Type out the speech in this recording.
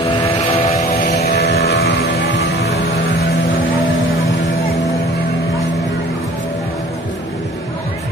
(no speech)